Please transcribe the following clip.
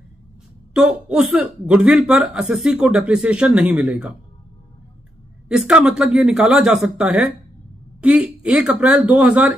तो उस गुडविल पर असेसी को डेप्रिसिएशन नहीं मिलेगा। इसका मतलब यह निकाला जा सकता है कि 1 अप्रैल 2000।